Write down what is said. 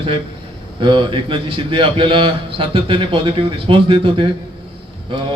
साहेब एकनाथजी शिंदे आपल्याला सातत्याने positive response देत होते.